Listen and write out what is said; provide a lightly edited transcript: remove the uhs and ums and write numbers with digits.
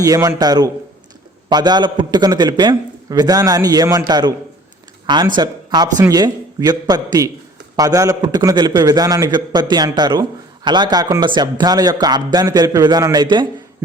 ఏమంటారు? పదాల పుట్టుకను తెలిపే విధానాన్ని ఏమంటారు? Answer option A వ్యుత్పత్తి. పదాల పుట్టుకను తెలిపే విధానాన్ని వ్యుత్పత్తి అంటారు. అలా కాకుండా శబ్దాల యొక్క అర్థాన్ని తెలిపే విధానాన్ని అయితే